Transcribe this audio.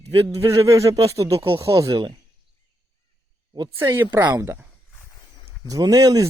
Ви вже просто доколхозили. Оце є правда. Дзвонили.